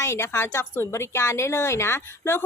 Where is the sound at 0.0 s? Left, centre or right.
Left.